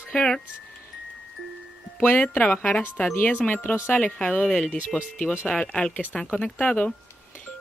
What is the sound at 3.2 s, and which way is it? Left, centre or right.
Speech, left.